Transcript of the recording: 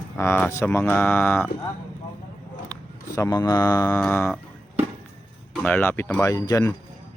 Sa mga malalapit na bayan dyan.